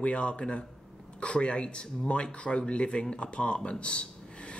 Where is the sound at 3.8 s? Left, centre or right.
Left.